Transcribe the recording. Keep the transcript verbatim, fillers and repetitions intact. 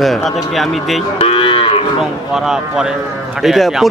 তাদেরকে আমি দেই এবং ওরা পরে। এটা।